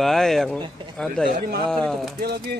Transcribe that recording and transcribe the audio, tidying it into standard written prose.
Yang ada ya. Tadi makan itu gede lagi.